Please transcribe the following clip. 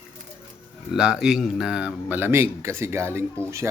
Laing na malamig kasi galing po siya.